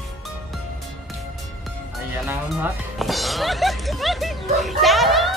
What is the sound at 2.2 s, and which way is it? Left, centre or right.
Music, centre.